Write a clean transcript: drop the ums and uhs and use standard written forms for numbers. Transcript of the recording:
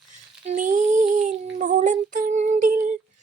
നീ എൻ മുളം തണ്ടിൽ.